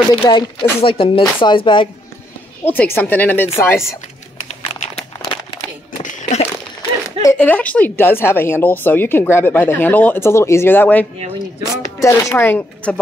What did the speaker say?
Big bag. This is like the mid-size bag. We'll take something in a mid-size. It actually does have a handle, so you can grab it by the handle. It's a little easier that way. Yeah, when you don't. Instead of trying to